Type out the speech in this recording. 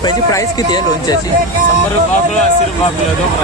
याची प्राइस किती आहे लोणच्याची? 100 रुपये पाव किलो, 80 रुपये पाव किलो.